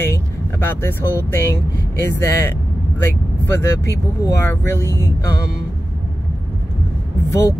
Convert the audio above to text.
About this whole thing is that, like, for the people who are really vocal.